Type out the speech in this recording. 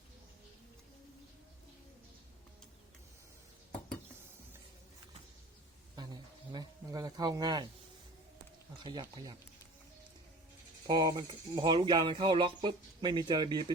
อันนี้เห็นไหมมันก็จะเข้าง่าย ขยับขยับ พอลูกยางมันเข้าล็อกปุ๊บไม่มีจระบีไป